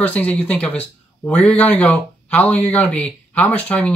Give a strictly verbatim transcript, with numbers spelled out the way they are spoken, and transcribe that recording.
First things that you think of is where you're gonna go, how long you're gonna be, how much time you